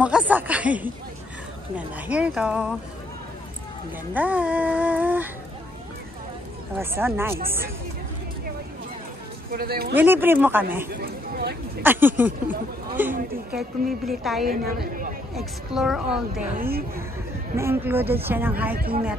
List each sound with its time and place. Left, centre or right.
0.0 s music: centre
4.1 s music: centre
6.8 s speech: centre
9.5 s speech: right
9.9 s speech: centre
11.0 s speech: right
11.8 s speech: centre
13.1 s a woman's voice: right
13.6 s music: centre
14.4 s a woman's voice: right
15.3 s music: centre
16.5 s a woman's voice: right
17.6 s speech: centre